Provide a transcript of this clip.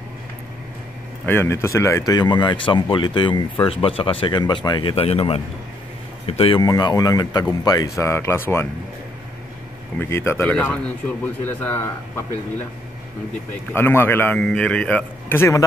Ayun, ito sila. Ito yung mga example. Ito yung first batch saka second batch. Makikita nyo naman. Ito yung mga unang nagtagumpay sa class 1. Kumikita talaga sila. Kailangan ng sure ball sila sa papel nila. Hindi peke. Ano mga kailangan kasi.